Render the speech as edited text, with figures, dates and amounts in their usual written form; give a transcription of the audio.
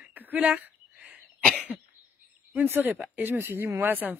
Coucou Lard. Vous ne saurez pas. Et je me suis dit, moi, ça me